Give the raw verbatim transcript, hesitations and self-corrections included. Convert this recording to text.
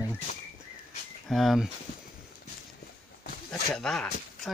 Um, look at that.